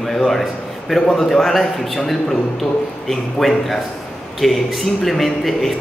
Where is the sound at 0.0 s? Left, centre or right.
Centre.